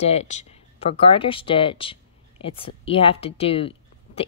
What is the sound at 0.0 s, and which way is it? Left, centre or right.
Speech, centre.